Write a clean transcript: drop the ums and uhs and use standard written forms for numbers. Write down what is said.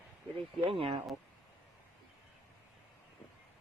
จะได้เสียหญ้าออก